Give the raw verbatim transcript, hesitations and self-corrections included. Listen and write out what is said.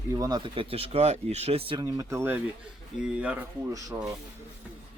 І вона така тяжка, і шестерні металеві. І я рахую, що.